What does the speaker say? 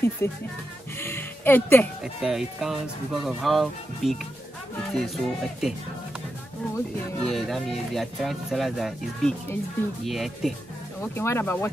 Ete. Ete. It comes because of how big it is. So ete. Oh, okay. Yeah, that means they are trying to tell us that it's big. It's big. Yeah, ete. Okay, what about what?